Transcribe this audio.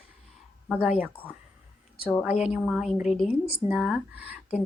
Magaya ko. So, ayan yung mga ingredients na.